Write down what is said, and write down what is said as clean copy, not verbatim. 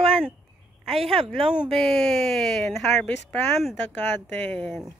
One, I have long bean harvest from the garden.